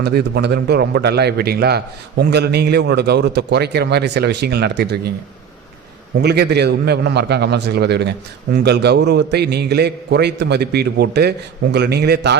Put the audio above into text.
பண்ணுது இது பண்ணுதுன்ட்டு ரொம்ப டல்லாகி போயிட்டீங்களா? உங்களை நீங்களே உங்களோட கௌரவத்தை குறைக்கிற மாதிரி சில விஷயங்கள் நடத்திட்டு இருக்கீங்க. உங்களுக்கே தெரியாது. உண்மை அப்படின்னா மறக்காம கமெண்ட் செக்ஷனில் பதிவிடுங்க. உங்கள் கௌரவத்தை நீங்களே குறைத்து மதிப்பீடு போட்டு உங்களை நீங்களே.